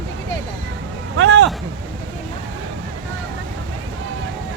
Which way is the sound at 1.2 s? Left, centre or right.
Right.